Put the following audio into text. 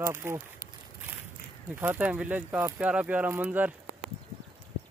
आपको दिखाते हैं विलेज का प्यारा प्यारा मंजर।